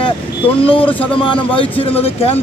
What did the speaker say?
90% വഹിച്ചിരുന്നത് കേന്ദ്ര.